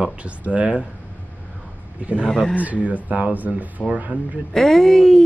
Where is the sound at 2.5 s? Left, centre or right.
Right.